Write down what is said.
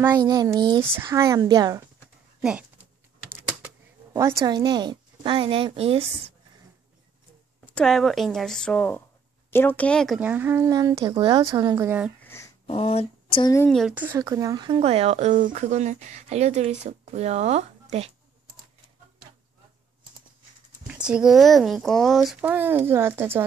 My name is 하얀별. 네. What's your name? My name is 12 years old. 이렇게 그냥 하면 되고요. 저는 12살 그냥 한 거예요. 그거는 알려드릴 수 없고요. 네. 지금 이거 슈퍼맨 들어왔다.